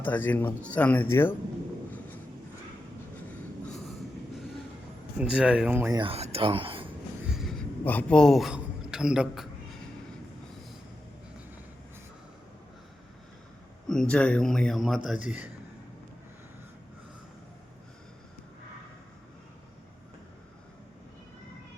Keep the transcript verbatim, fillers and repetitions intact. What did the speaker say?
માતાજીનું સાનિધ્ય. જય ઉમૈયા ધામ. બાપો ઠંડક. જય ઉમૈયા માતાજી.